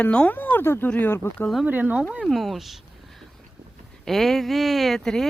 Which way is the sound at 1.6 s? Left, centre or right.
Right.